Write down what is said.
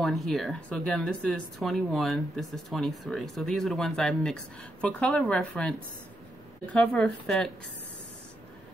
On here. So again, this is 21, this is 23. So these are the ones I mixed. For color reference, the Cover FX.